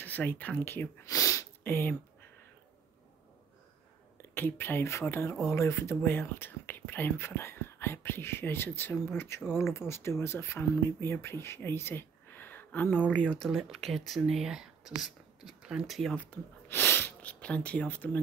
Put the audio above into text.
To say thank you. Keep praying for her all over the world. Keep praying for her. I appreciate it so much. All of us do as a family. We appreciate it. And all the other little kids in here. There's plenty of them. There's plenty of them.